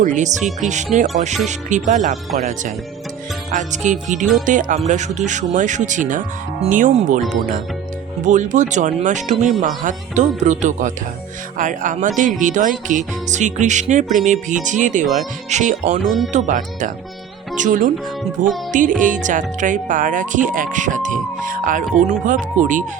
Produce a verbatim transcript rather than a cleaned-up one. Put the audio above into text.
করলে শ্রীকৃষ্ণের অশেষ কৃপা লাভ করা যায়। আজকের ভিডিওতে আমরা শুধু সময়সূচি না, নিয়ম বলবো না, বলবো জন্মাষ্টমীর মাহাত্ম্য, ব্রত কথা আর আমাদের হৃদয়কে শ্রীকৃষ্ণের প্রেমে ভিজিয়ে দেওয়ার সেই অনন্ত বার্তা। চলুন ভক্তির এই যাত্রায় পা রাখি একসাথে আর অনুভব করি।